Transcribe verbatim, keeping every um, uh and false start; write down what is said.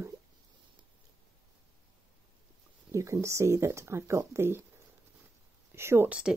You can see that I've got the short stitch.